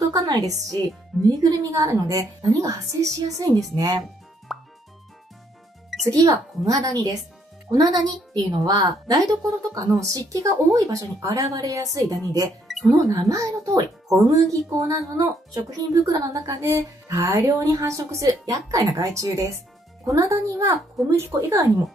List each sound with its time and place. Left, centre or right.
0.0 s a woman's voice: right
4.5 s music: centre
6.0 s a woman's voice: right
12.6 s music: centre
12.9 s a woman's voice: right
16.6 s a woman's voice: right
21.2 s a woman's voice: right